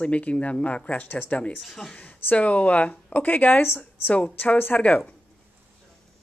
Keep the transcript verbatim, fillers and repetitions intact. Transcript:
Making them uh, crash test dummies. So, uh, okay, guys, so tell us how to go.